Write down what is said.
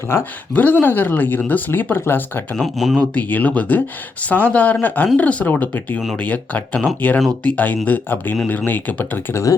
விருதுநகரில் இருந்து sleeper class கட்டணம் 370, சாதாரண அன்ரிசர்வ்டு பெட்டியினுடைய கட்டணம் 205 அப்படின்னு நிர்ணயிக்கப்பட்டிருக்கிறது.